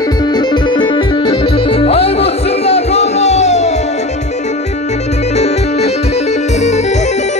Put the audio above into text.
Ajmo Crna Goro!